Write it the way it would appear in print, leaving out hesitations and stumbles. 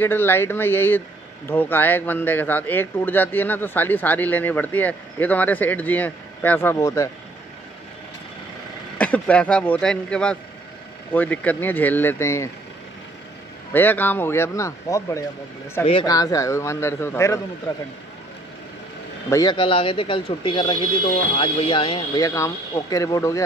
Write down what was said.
Light में यही धोखा है एक बंदे के साथ, एक टूट जाती है ना तो साली सारी लेनी पड़ती है। ये तो हमारे सेठ जी हैं, पैसा बहुत है। पैसा बहुत है इनके पास, कोई दिक्कत नहीं है, झेल लेते हैं। भैया काम हो गया अपना? बहुत बढ़िया, बहुत बढ़िया। भैया कहाँ से आए हो, ईमानदारी से बताओ। देहरादून उत्तराखंड। भैया कल आ गए थे, कल छुट्टी कर रखी थी तो आज भैया आए हैं। भैया काम ओके रिपोर्ट हो गया?